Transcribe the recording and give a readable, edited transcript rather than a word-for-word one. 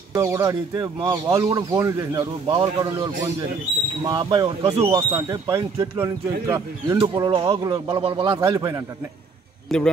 కూడా అడిగితే మా వాళ్ళు కూడా ఫోన్లు చేసినారు, బావల కాడ ఉండే వాళ్ళు ఫోన్ చేసినారు. మా అబ్బాయి ఒకటి కసువు వస్తా అంటే పైన చెట్లో నుంచి ఎండు పొలంలో ఆకులు బల బల బల రాలిపోయినంట. ఇప్పుడు.